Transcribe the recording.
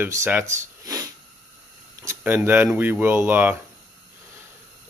Sets, and then we will